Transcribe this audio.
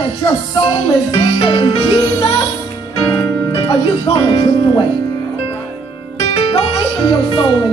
That your soul is anchored in Jesus, or you're going to drift away. Don't anchor your soul in